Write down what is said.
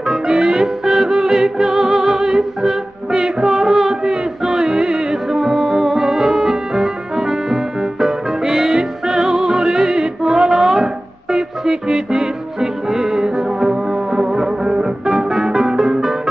Είσαι γλυκιά, είσαι η χαρά της ζωής μου. Είσαι ουρή του Αλλάχ, η ψυχή της ψυχής μου.